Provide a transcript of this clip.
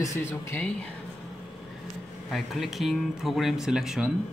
This is okay. By clicking program selection,